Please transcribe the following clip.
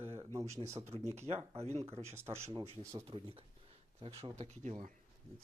Научный сотрудник я, а він, короче, старший научный сотрудник. Так що такі діла.